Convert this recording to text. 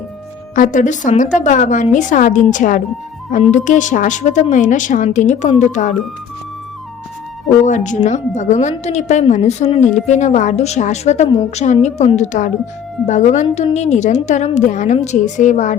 అతడు సమత భావాన్ని సాధించాడు. అందుకే శాశ్వతమైన శాంతిని పొందుతాడు. ఓ అర్జున, భగవంతునిపై మనసును నిలిపినవాడు శాశ్వత మోక్షాన్ని పొందుతాడు. భగవంతుణ్ణి నిరంతరం ధ్యానం చేసేవాడు.